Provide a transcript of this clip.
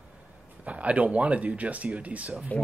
I don't want to do just EOD stuff.